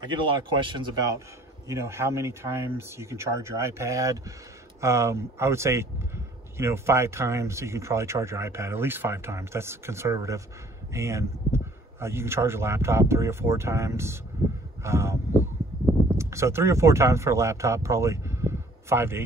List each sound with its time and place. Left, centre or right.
0.0 s speech: centre
14.8 s a sound: centre
16.2 s speech: centre